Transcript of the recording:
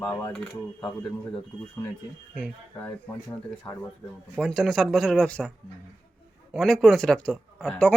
বাবা জেঠু কাকুদের মুখে যতটুকু শুনেছি, প্রায় 55 থেকে 60 বছরের মতন। 55-60 বছরের ব্যবসা, অনেক পুরনো সেট তো। আর হ্যাঁ। তখন।